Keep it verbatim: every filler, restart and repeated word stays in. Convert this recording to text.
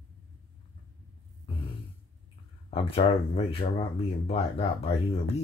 I'm trying to make sure I'm not being blacked out by human beings.